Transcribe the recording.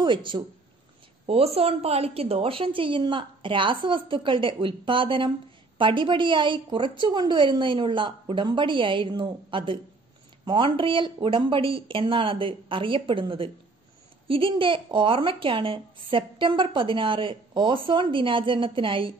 വെച്ചു. ഓസോൺ പാളിക്ക് ദോഷം ചെയ്യുന്ന രാസവസ്തുക്കളുടെ ഉൽപ്പാദനം പടിപടിയായി കുറച്ചുകൊണ്ടുവരുന്നതിനുള്ള ഉടമ്പടിയായിരുന്നു അത്. മോൺട്രിയൽ ഉടമ്പടി എന്നാണത് അറിയപ്പെടുന്നത്. ഇതിന്റെ ഓർമ്മയ്ക്കാണ് സെപ്റ്റംബർ 16 ഓസോൺ ദിനാചരണത്തിനായി.